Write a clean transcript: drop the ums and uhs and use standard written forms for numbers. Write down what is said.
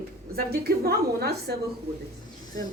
Завдяки вам у нас все виходить. Це